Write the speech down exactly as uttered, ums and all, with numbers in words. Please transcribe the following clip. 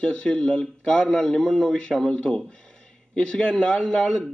से ललकार नाल निमटनो भी शामिल थो। इसके नाल नाल।